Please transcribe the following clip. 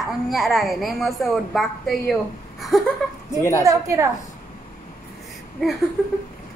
Unya ra kay nimo so back to you. Sige na. Okay ra, okay ra.